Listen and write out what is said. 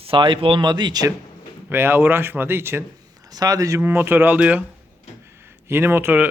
Sahip olmadığı için veya uğraşmadığı için sadece bu motoru alıyor. Yeni motoru.